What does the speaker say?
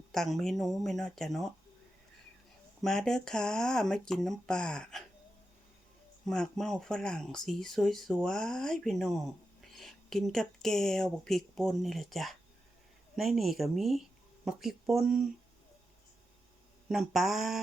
ตั้งเมนูแม่เนาะจ้ะเนาะ มาเด้อค่ะ มากินนำป้า หมากเม่าฝรั่งสีสวยๆ พี่น้อง กินกับแจ่วบักพริกป่นนี่แหละจ้ะ ในนี่ก็มีบักพริกป่น น้ำปลา